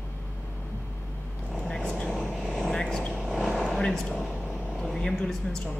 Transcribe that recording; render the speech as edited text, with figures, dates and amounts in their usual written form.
Next, next और install. तो VM tool इसमें इंस्टॉल।